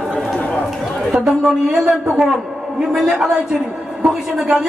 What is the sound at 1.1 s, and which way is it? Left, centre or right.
A man's voice, centre.